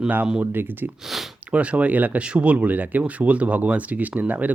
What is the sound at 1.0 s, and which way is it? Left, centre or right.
Speech, centre.